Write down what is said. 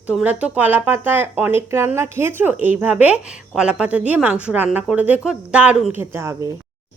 তোমরা তো কলা পাতায় অনেক রান্না খেয়েছো, এইভাবে কলা পাতা দিয়ে মাংস রান্না করে দেখো, দারুণ খেতে হবে।